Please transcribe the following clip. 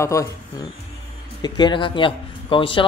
Thôi. Thiết kế nó khác nhau. Còn.